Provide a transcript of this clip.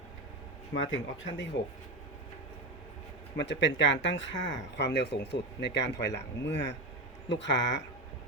มาถึงออปชันที่ 6 มันจะเป็นการตั้งค่าความเร็วสูงสุดในการถอยหลังเมื่อลูกค้า